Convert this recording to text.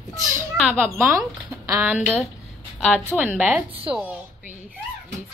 Have a bunk and a twin bed, so we